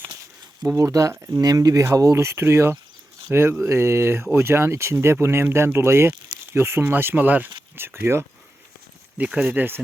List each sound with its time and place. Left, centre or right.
0.1 s a sound: right
0.8 s speech: right
1.3 s speech: right
2.1 s speech: right
7.8 s speech: right
9.1 s speech: centre
9.5 s speech: right